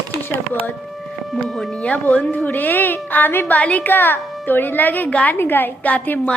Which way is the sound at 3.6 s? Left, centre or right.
Left.